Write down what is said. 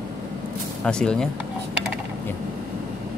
Hasilnya ya.